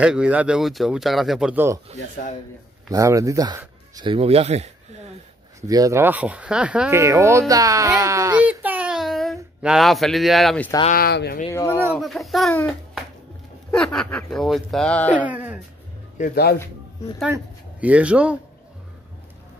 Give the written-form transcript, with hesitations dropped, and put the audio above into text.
Cuídate mucho, muchas gracias por todo. Ya sabes, viejo. Nada, Brendita, seguimos viaje. Día de trabajo. ¿Qué onda? Nada, feliz día de la amistad, mi amigo. ¿Cómo estás? ¿Qué tal? ¿Y eso?